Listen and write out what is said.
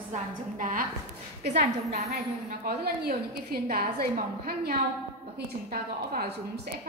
Dàn chống đá. Cái dàn chống đá này thì nó có rất là nhiều những cái phiến đá dày mỏng khác nhau, và khi chúng ta gõ vào chúng sẽ